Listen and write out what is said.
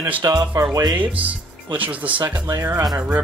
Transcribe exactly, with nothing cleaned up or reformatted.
Finished off our waves, which was the second layer on our river.